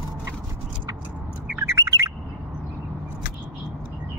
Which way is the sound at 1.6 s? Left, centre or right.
Right.